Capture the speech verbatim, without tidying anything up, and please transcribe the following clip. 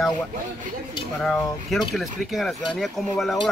Agua. Para, quiero que le expliquen a la ciudadanía cómo va la obra.